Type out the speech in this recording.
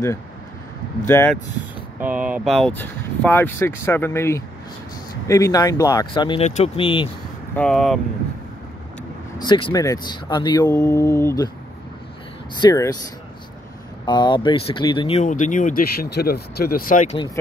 That's about 5, 6, 7, maybe 9 blocks. I mean, it took me 6 minutes on the old Sirrus. Basically, the new addition to the cycling.